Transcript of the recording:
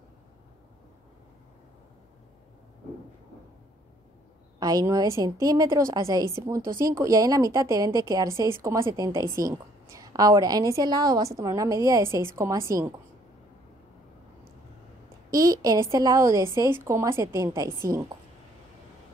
Ahí 9 centímetros a 6.5 y ahí en la mitad te deben de quedar 6,75. Ahora en ese lado vas a tomar una medida de 6,5 y en este lado de 6,75.